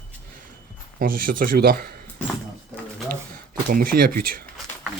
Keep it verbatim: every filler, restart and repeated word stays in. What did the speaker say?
Może się coś uda. Tylko musi nie pić.